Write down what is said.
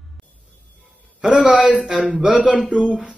Hello guys and welcome to